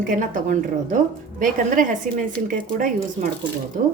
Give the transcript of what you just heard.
ತೊಗೊಂಡಿರೋದು. ಬೇಕಂದರೆ ಹಸಿಮೆಣಸಿನ್ಕಾಯಿ ಕೂಡ ಯೂಸ್ ಮಾಡ್ಕೋಬೋದು.